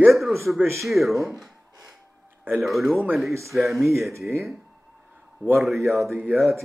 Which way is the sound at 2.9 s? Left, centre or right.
Right.